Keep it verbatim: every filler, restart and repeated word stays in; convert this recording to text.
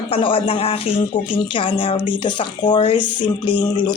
Panood ng aking cooking channel dito sa Course Simpleng Luto.